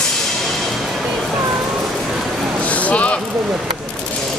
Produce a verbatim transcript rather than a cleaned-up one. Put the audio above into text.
Shit.